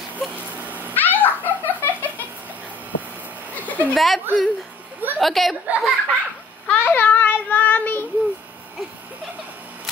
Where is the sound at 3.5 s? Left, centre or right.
Left.